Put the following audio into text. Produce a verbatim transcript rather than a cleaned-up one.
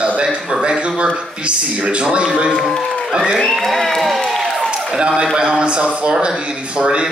Uh, Vancouver, Vancouver, B C originally. Anybody from? Okay. Yeah, cool. And now I make my home in South Florida. Any, any Floridians?